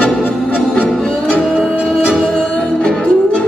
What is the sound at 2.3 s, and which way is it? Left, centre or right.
Music, left.